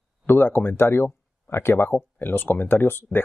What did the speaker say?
Duda, comentario, aquí abajo en los comentarios.